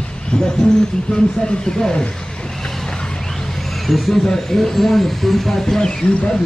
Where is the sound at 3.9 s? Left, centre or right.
Centre.